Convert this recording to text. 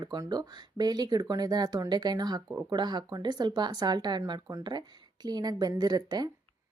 ಮಾಡಿಕೊಂಡು ಬೇಯಲಿಕ್ಕೆ ಇಟ್ಕೊಂಡಿದ್ದ ತೊಂಡೆಕಾಯಿನೂ ಕೂಡ ಹಾಕ್ಕೊಂಡ್ರೆ, ಸ್ವಲ್ಪ ಸಾಲ್ಟ್ ಆ್ಯಡ್ ಮಾಡಿಕೊಂಡ್ರೆ ಕ್ಲೀನಾಗಿ ಬೆಂದಿರುತ್ತೆ.